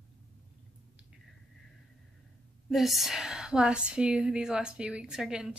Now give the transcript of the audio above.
These last few weeks are getting